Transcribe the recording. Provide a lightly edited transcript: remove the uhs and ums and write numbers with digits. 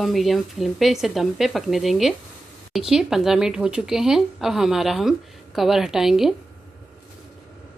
Medium flame पे इसे दम पे पकने देंगे। देखिए 15 मिनट हो चुके हैं। अब हमारा हम कवर हटाएंगे।